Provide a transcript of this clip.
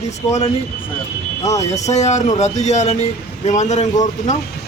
తీసుకోవాలని, ఎస్ఐఆర్ను రద్దు చేయాలని మేమందరం కోరుతున్నాం.